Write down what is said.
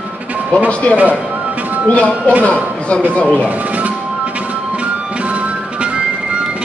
Donostiarrak, uda ona izan dezagula.